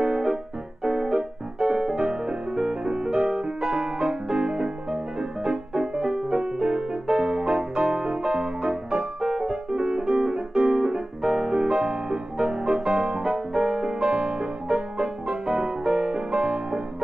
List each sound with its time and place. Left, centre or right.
0.0 s music: right